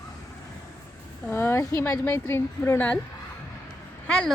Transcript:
ही माझी मैत्रीण मृणाल. हॅलो.